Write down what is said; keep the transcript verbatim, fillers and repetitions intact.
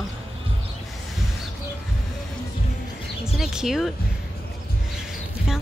Isn't it cute? We found